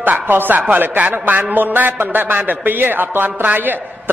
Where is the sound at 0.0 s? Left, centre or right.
Right.